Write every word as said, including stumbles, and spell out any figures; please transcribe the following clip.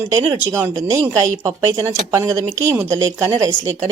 ఉంటేనే రుచిగా ఉంటుంది. ఇంకా ఈ పప్పు అయితేనే చెప్పాను కదా మీకు, ఈ ముద్ద లేక కానీ రైస్ లేక కానీ.